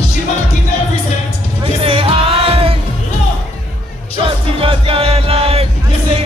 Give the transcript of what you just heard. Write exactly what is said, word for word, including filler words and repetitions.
She back in every set. You say I love, trust you got your life. You say.